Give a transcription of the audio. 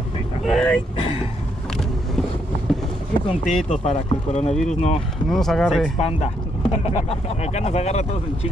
Aquí juntitos para que el coronavirus no nos agarre. Se expanda. Acá nos agarra todos en chinga.